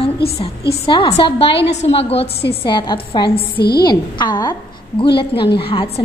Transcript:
Ang isa't isa. Sabay na sumagot si Seth at Francine at gulat ngang lahat sa